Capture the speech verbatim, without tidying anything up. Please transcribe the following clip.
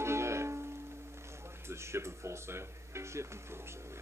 What was that? The ship in full sail. Ship in full sail.